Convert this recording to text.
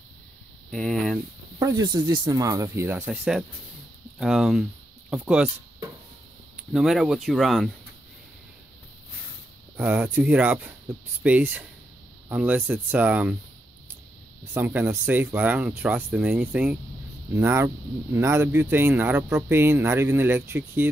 And produces this amount of heat, as I said. Of course, no matter what you run to heat up the space, unless it's some kind of safe, but I don't trust in anything. Not a butane, not a propane, not even electric heat.